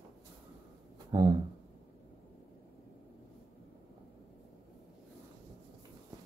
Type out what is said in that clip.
어.